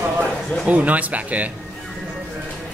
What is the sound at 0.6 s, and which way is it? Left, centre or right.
Speech, right.